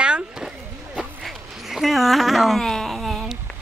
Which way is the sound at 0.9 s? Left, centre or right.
Centre.